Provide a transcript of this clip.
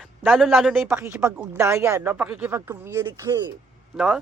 Lalo-lalo na yung pakikipag-ugnayan, no? Pakikipag-communicate, no?